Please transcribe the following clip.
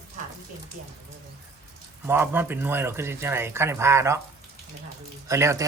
ผ่ามันเปลี่ยนเปลี่ยนไปเลย หมอมันเป็นหน่วยหรอคือจังไดขั้นในพาเนาะ ไม่ผ่าดู เออแล้วแต่